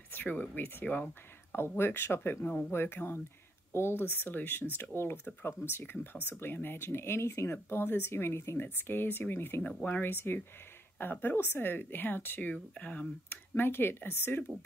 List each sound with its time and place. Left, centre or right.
0.1 s speech: left
7.5 s speech: left
8.6 s speech: left
9.6 s speech: centre
9.8 s speech: left
12.7 s speech: left
13.3 s speech: left